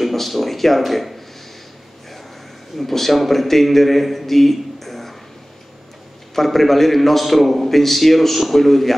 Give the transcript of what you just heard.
Pastori. È chiaro che non possiamo pretendere di far prevalere il nostro pensiero su quello degli